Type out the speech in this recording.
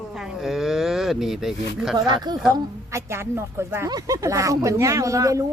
เออ นี่ได้เห็น นี่ข่อยว่า คักๆ คือของอาจารย์น็อตข่อยว่าหลาน ของเพิ่นยาวเนาะ ได้ลู